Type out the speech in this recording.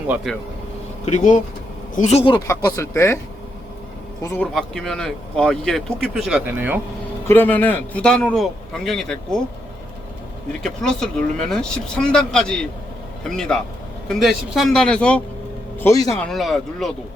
것 같아요. 그리고 고속으로 바꿨을 때, 고속으로 바뀌면은 이게 토끼 표시가 되네요. 그러면은 9단으로 변경이 됐고, 이렇게 플러스를 누르면은 13단까지 됩니다. 근데 13단에서 더 이상 안 올라가요. 눌러도.